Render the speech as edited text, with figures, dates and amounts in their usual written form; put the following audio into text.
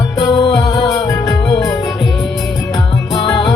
তো আদরে আমার।